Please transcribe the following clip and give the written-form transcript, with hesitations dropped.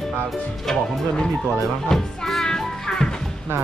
เราบอกเพื่อนๆนี่มีตัวอะไรบ้างครับ ช้างค่ะ ไห